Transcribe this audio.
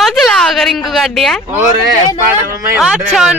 चलाओ रिंकू गाड़ी है। और अच्छा।